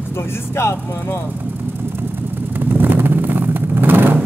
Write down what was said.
Os dois escapam, mano, ó.